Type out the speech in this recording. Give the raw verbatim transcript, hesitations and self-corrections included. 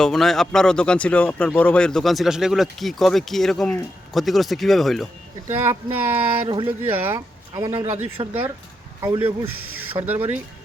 মানে আপনারও দোকান ছিল, আপনার বড় ভাইয়ের দোকান ছিল, আসলে এগুলো কি কবে কি এরকম ক্ষতিগ্রস্ত কিভাবে হইলো? এটা আপনার হলো গিয়া, আমার নাম রাজীব সর্দার, আউলিয়াপুর সর্দার বাড়ি।